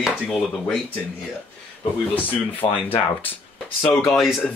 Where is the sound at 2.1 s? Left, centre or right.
Left.